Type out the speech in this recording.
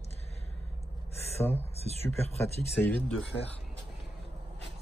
Ça, c'est super pratique, ça évite de faire.